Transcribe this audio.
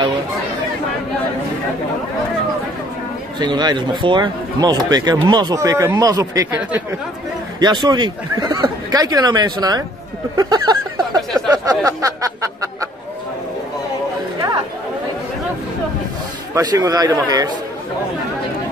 Single Riders mag voor. Mazzel pikken, mazzel pikken, mazzel pikken. Ja, sorry. Kijk je er nou mensen naar? Maar Single Rider mag eerst.